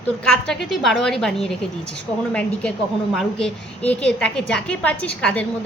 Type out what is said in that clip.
তোর কাঁধটাকে তুই বারোয়ারি বানিয়ে রেখে দিয়েছিস, কখনো ম্যান্ডিকে, কখনো মারুকে, একে তাকে, যাকে পাচ্ছিস কাঁধের মধ্যে।